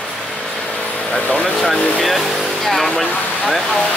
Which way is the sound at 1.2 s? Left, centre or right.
Left.